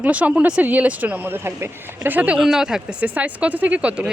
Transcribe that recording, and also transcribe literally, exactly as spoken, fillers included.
এগুলো সম্পূর্ণ হচ্ছে রিয়েল স্টোনের মধ্যে থাকবে। এটার সাথে উন্নাও থাকতেছে। সাইজ কত থেকে কত ভাই?